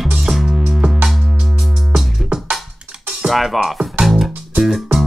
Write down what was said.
Drive off.